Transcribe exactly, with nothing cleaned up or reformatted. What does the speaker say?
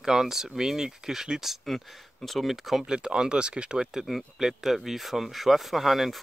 ganz wenig geschlitzten und somit komplett anderes gestalteten Blätter wie vom scharfen Hahnenfuß.